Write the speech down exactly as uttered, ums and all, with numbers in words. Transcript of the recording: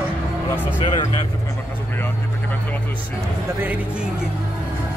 Allora stasera io e Nerd torniamo a casa ubriachi perché abbiamo trovato il sito. Da veri vichinghi.